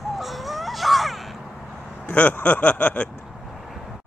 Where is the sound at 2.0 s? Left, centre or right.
Left.